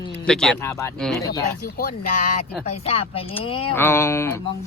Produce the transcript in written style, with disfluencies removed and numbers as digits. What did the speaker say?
ตะเกียบ 5 บาท ก็ไปสุคนดาสิไปซาไปแล้ว เอา ไปมอง